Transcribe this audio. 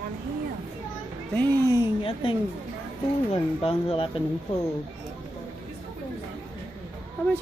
Dang, I think food and bundle up in the pool. How much?